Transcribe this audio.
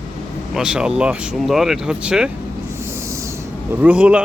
মাশাআল্লাহ সুন্দর। এটা হচ্ছে রুহুল।